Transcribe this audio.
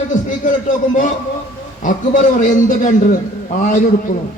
Speaker ഇട്ട് നോക്കുമ്പോ അക്ബർ പറയും, എന്ത് ടെൻഡർ ആരെടുക്കണു?